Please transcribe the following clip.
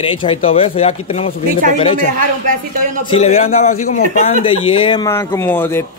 Y todo eso, ya aquí tenemos suficiente peperecha. No me dejaron un pedacito, yo no Si le hubieran dado así como pan de yema, como de